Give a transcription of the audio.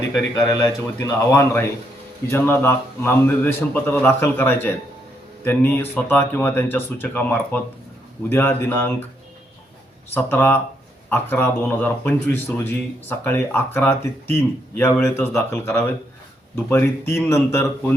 अधिकारी कार्यालयाच्या वतीनं आवाहन राहील की ज्यांना नामनिर्देशन पत्र दाखल करायचे आहेत, त्यांनी स्वतः किंवा त्यांच्या सूचकामार्फत उद्या दिनांक 17/11/2025 रोजी सकाळी 11 ते 3 या वेळेतच दाखल करावेत. दुपारी 3 नंतर.